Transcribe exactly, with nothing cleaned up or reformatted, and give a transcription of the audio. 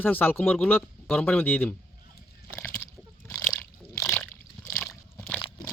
চাল কুমড়গুলো গরম পানির মধ্যে দিয়ে দিম।